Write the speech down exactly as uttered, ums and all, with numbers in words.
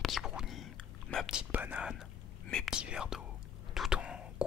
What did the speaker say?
Petit brownie, ma petite banane, mes petits verres d'eau, tout en.